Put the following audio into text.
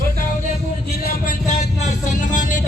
છોટાઉદેપુર જિલ્લા પંચાયતના સન્માનિત.